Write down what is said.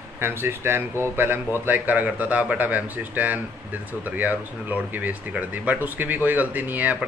MC Stan को पहले मैं बहुत लाइक करा करता था, बट अब MC Stan दिल से उतर गया और उसने लॉर्ड की बेइज्जती कर दी। बट उसकी भी कोई गलती नहीं है।